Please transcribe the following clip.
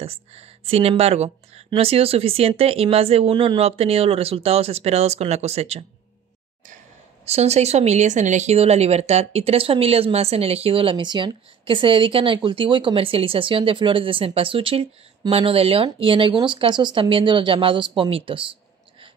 Sin embargo, no ha sido suficiente y más de uno no ha obtenido los resultados esperados con la cosecha. Son 6 familias en el ejido La Libertad y 3 familias más en el ejido La Misión que se dedican al cultivo y comercialización de flores de cempasúchil, mano de león y en algunos casos también de los llamados pomitos.